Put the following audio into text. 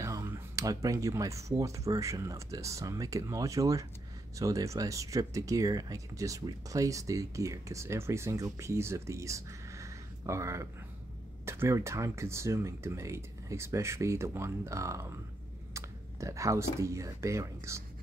I bring you my fourth version of this. I make it modular so that if I strip the gear, I can just replace the gear, because every single piece of these are very time consuming to make, especially the one that house the bearings.